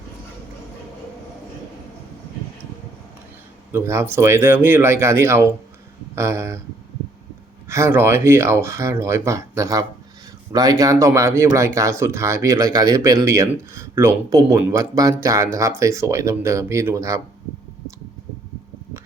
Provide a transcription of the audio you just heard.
ดูครับสวยเดิมพี่รายการนี้เอา500พี่เอา500 บาทนะครับ รายการต่อมาพี่รายการสุดท้ายพี่รายการนี้เป็นเหรียญหลวงปู่หมุนวัดบ้านจานนะครับสวยๆเดิมๆพี่ดูนะครับ